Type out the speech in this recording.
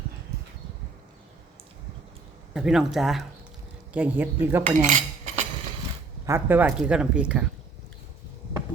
พี่น้องจ๋า แกงเห็ดกินกับปลาแหน ผักไปว่ากินกับน้ำพริกค่ะ